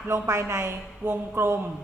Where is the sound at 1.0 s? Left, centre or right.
Right.